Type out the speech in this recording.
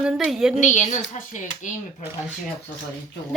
근데 얘는 근데 얘는 사실 게임에 별 관심이 없어서 이쪽으로.